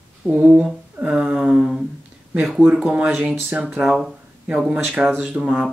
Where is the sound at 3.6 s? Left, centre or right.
Centre.